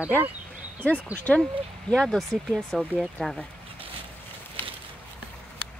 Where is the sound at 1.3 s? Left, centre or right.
Left.